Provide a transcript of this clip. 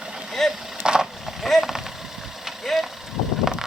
Gel. Gel. Gel.